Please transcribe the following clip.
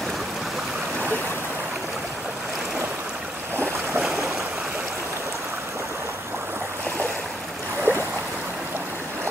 (no speech)